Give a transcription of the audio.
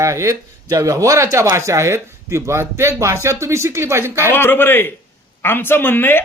आहेत, ज्या व्यवहाराच्या भाषा आहेत, ती प्रत्येक भाषा तुम्ही शिकली पाहिजे. काय? अहो, बरोबर आहे. आमचं म्हणणं आहे.